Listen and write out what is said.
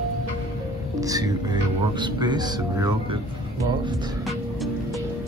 To a workspace, a real big loft.